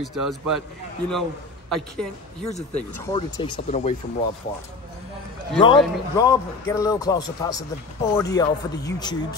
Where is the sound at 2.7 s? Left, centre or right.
Centre.